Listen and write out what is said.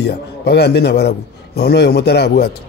Bagambe nabarabwo, nonya noyomo tarabwatwa.